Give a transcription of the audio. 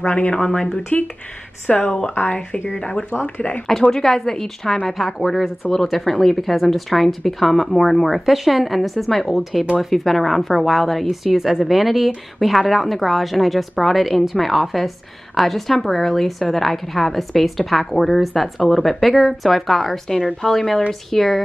Running an online boutique, so I figured I would vlog today. I told you guys that each time I pack orders, it's a little differently because I'm just trying to become more and more efficient. And this is my old table, if you've been around for a while, that I used to use as a vanity. We had it out in the garage and I just brought it into my office just temporarily so that I could have a space to pack orders that's a little bit bigger. So I've got our standard poly mailers here.